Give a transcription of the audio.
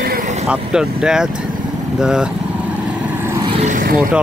After that, the mortal.